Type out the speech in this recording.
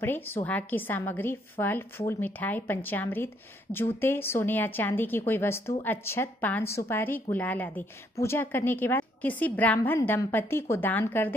सुहाग की सामग्री, फल, फूल, मिठाई, पंचामृत, जूते, सोने या चांदी की कोई वस्तु, अक्षत, पान, सुपारी, गुलाल आदि। पूजा करने के बाद किसी ब्राह्मण दंपति को दान कर दे।